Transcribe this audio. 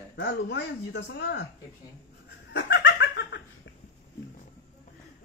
Nah, lumayan 1,5 juta. Tipsnya.